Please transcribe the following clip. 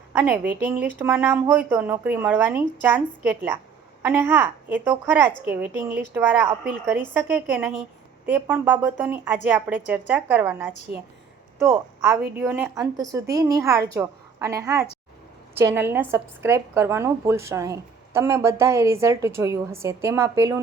અને વેઇટિંગ લિસ્ટમાં નામ હોય તો નોકરી મળવાની ચાન્સ કેટલા? અને હા, એ તો ખરા જ કે વેઇટિંગ લિસ્ટવાળા અપીલ કરી શકે કે નહીં, તે પણ બાબતોની આજે આપણે ચર્ચા કરવાના છીએ. તો આ વિડીયોને અંત સુધી નિહાળજો અને હા, ચેનલને સબસ્ક્રાઈબ કરવાનું ભૂલશો નહીં. તમે બધાએ રિઝલ્ટ જોયું હશે, તેમાં પેલું.